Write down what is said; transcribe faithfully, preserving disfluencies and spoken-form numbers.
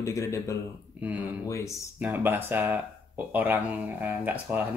Biodegradable Hmm. waste. Nah, bahasa orang eh, nggak sekolah.